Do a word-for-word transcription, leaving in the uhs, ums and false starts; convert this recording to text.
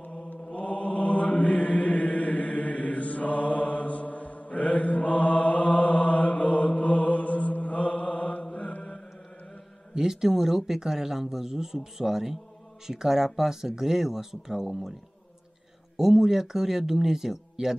Este un rău pe care l-am văzut sub soare și care apasă greu asupra omului. Omului a căruia Dumnezeu i-a